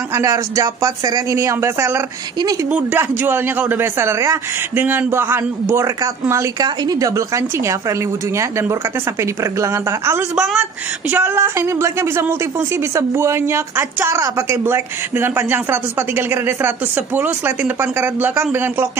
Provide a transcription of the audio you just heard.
Anda harus dapat serian ini yang best seller. Ini mudah jualnya kalau udah best seller ya. Dengan bahan borkat Malika. Ini double kancing ya friendly wudunya. Dan borkatnya sampai di pergelangan tangan. Halus banget. Insya Allah ini blacknya bisa multifungsi, bisa banyak acara pakai black. Dengan panjang 143 lingkar 110, sleting depan karet belakang dengan clocknya.